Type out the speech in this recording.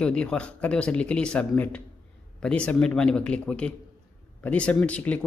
او دې خوا ښکته ورسره لیکلي submit، په دې submit باندې به کلیک وکړئ. په دې submit چې کلیک.